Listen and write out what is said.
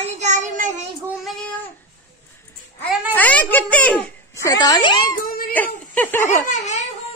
जा रही, मैं यहीं घूम रही हूँ। अरे मैं अरे कितनी शैतानी। घूम रही हूँ। अरे मैं यहीं घूम।